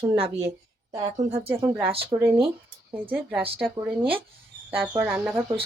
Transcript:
নাবিয়ে। তা এখন ভাবছি এখন ব্রাশ করে নিই, এই যে ব্রাশটা করে নিয়ে তারপর রান্নাঘর পরিষ্কার।